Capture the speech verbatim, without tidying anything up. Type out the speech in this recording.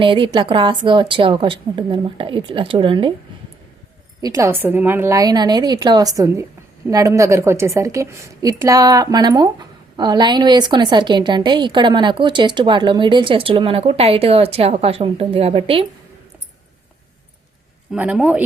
అనేది ఇట్లా క్రాస్గా వచ్చే అవకాశం ఉంటుందన్నమాట. ఇట్లా చూడండి, ఇట్లా వస్తుంది మన లైన్ అనేది ఇట్లా వస్తుంది నడుము దగ్గరకు వచ్చేసరికి. ఇట్లా మనము లైన్ వేసుకునేసరికి ఏంటంటే ఇక్కడ మనకు చెస్ట్ పార్ట్లో మిడిల్ చెస్ట్లో మనకు టైట్గా వచ్చే అవకాశం ఉంటుంది కాబట్టి మనము.